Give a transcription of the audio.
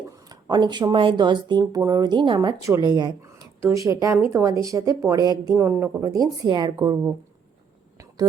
অনেক সময় 10 দিন 15 দিন আমার চলে যায়। তো সেটা আমি তোমাদের সাথে পরে একদিন অন্য কোনো দিন শেয়ার করব। তো।